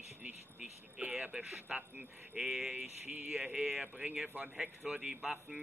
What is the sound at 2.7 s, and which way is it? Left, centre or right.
Speech, right.